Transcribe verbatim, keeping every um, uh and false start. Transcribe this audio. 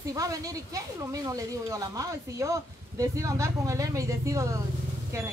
Si va a venir y qué, lo mismo le digo yo a la madre. Si yo decido andar con el M y decido que